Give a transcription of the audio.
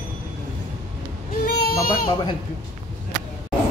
Baba, Baba help you.